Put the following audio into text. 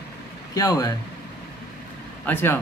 क्या हुआ है? अच्छा।